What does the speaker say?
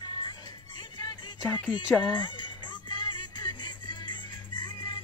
Jackie Chan.